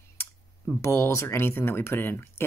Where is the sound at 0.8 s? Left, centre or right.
Left.